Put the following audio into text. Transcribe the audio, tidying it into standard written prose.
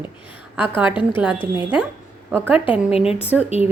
ఆ cotton cloth మీద ఒక 10 మినిట్స్ ఈ